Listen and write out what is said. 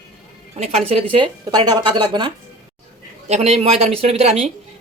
অনেক পানি ছেড়ে দিছে, তো পানিটা আবার কাজে লাগবে না। এখন এই ময়দার মিশ্রণের ভিতরে আমি